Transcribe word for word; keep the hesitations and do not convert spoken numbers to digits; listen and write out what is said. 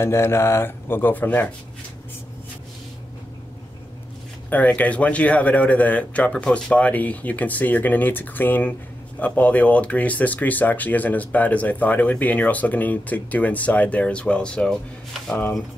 And then uh, we'll go from there. Alright guys, once you have it out of the dropper post body, you can see you're going to need to clean up all the old grease. This grease actually isn't as bad as I thought it would be, and you're also going to need to do inside there as well. So um,